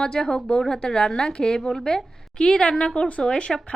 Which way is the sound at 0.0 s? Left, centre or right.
Left.